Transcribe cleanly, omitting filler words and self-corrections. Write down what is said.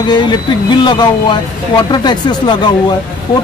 Electric bill लगा हुआ है, वाटर टैक्सेस लगा हुआ है, वो।